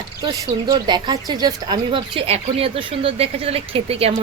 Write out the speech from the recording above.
এত সুন্দর দেখাচ্ছে, জাস্ট আমি ভাবছি এখনই এত সুন্দর দেখাচ্ছে, তাহলে খেতে কেমন।